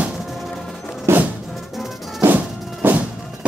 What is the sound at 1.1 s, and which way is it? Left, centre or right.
Music, right.